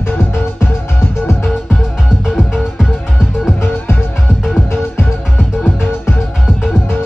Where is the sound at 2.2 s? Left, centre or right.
Centre.